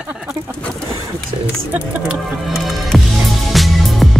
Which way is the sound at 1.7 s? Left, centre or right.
Centre.